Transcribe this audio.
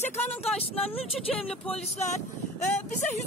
SK-nın qarşısından mülki geyimli polislər bizə.